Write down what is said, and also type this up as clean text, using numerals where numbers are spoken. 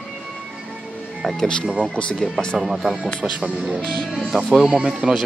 Aqueles que não vão conseguir passar o Natal com suas famílias. Então foi o momento que nós